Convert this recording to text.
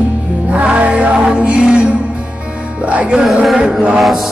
An eye on you like a hurt lost.